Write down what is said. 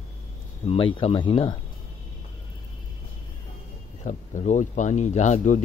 मई का महीना, सब रोज पानी, जहाँ 2।